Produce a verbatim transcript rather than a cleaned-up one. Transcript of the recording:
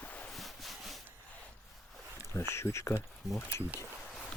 А щучка мовчить.